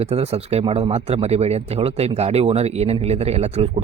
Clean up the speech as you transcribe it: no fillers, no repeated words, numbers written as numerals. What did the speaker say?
Subscribe ಮಾಡೋದು ಮಾತ್ರ ಮರಿಬೇಡಿ ಅಂತ ಹೇಳುತ್ತಾ, ಇನ್ನು ಗಾಡಿ ಓನರ್ ಏನೇನು ಹೇಳಿದರೆ ಎಲ್ಲ ತಿಳಿಸ್ಕೊಡ್ತೀನಿ.